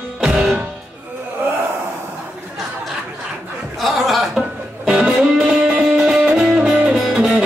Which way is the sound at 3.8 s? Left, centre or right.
Centre.